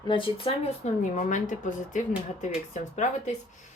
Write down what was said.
Значить, самі основні моменти: позитив, негатив, як з цим справитись.